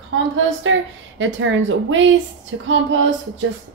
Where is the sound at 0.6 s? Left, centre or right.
Right.